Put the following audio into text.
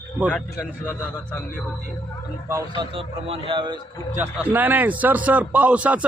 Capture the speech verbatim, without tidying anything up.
बरं. या ठिकाणी सुद्धा जागा चांगली होती, पण पावसाचं प्रमाण ह्यावेळेस खूप जास्त नाही नाही सर सर पावसाचं.